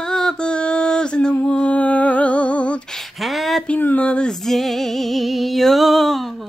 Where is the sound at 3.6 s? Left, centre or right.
Centre.